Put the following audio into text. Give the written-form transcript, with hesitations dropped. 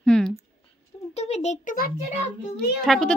তুমি দেখতে পাচ্ছ না? তুমি ঠাকুর।